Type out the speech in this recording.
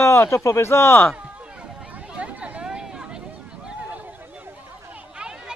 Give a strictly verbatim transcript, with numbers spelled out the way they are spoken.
Cho professor.